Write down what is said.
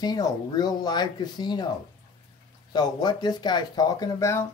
Real live casinos. So what this guy's talking about.